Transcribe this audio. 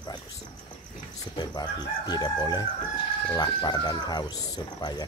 Bagus. Supaya babi tidak boleh lapar dan haus, supaya